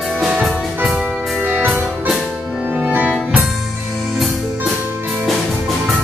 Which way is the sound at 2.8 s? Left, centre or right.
Right.